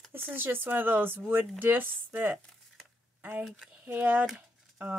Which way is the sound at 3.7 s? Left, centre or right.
Right.